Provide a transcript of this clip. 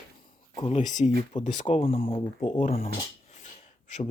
Коли сію по дискованому або по ораному, щоб